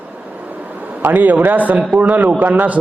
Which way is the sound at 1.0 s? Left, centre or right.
Right.